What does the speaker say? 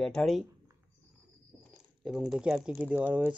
Battery এবং দেখি আর কী কী দেওয়া রয়েছে।